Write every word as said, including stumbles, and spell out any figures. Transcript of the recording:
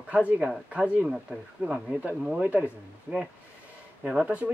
火事が火事になったり服が燃えた、燃えたりするんですね。私も。